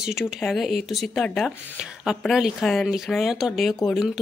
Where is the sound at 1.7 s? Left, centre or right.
Centre.